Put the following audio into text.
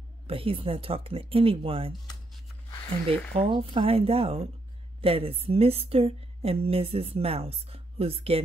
But he's not talking to anyone. And they all find out that it's Mr. and Mrs. Mouse who's getting.